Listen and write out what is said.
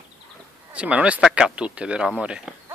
Sì, ma non le staccà tutte però, amore.